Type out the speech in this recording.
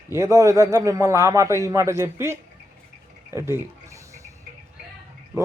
ఏదో విధంగా మిమ్మల్ని ఆ మాట ఈ మాట చెప్పి ఏంటి.